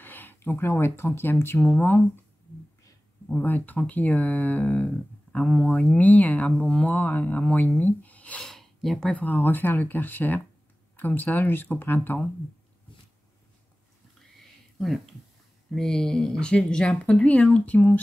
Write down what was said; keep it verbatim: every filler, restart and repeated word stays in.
Donc là, on va être tranquille un petit moment. On va être tranquille euh, un mois et demi, un bon mois, un mois et demi. Et après, il faudra refaire le Karcher, comme ça, jusqu'au printemps. Voilà. Mais j'ai un produit, hein, anti-mousse.